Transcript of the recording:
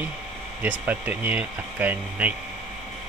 Dia sepatutnya akan naik.